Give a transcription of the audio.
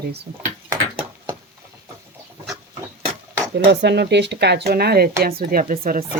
કરીશું. તો લસણનો ટેસ્ટ કાચો ના રહે ત્યાં સુધી આપણે સરસ.